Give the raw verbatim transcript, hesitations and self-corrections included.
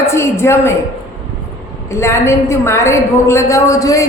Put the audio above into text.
પછી જમે. એટલે આને એમ થયું, મારે ભોગ લગાવવો જોઈએ.